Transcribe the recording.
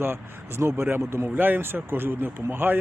Знов беремо, домовляємося, кожен одне допомагає.